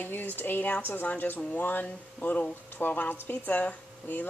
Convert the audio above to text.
I used 8 ounces on just one little 12-ounce pizza. We